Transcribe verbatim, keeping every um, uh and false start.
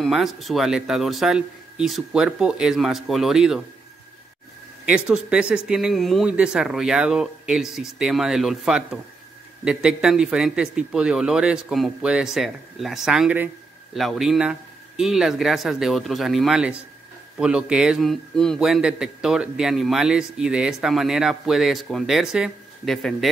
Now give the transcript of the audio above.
Más su aleta dorsal y su cuerpo es más colorido. Estos peces tienen muy desarrollado el sistema del olfato. Detectan diferentes tipos de olores como puede ser la sangre, la orina y las grasas de otros animales, por lo que es un buen detector de animales y de esta manera puede esconderse, defenderse.